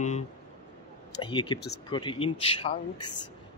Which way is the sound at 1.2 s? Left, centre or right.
Centre.